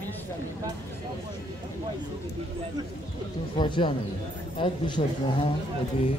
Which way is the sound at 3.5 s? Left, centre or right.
Left.